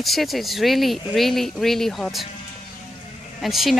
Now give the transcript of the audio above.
It's really, really, really hot. And she